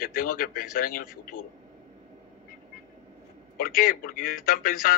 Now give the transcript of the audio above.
Que tengo que pensar en el futuro. ¿Por qué? Porque están pensando.